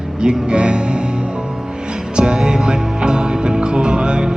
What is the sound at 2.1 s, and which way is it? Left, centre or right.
Music, right.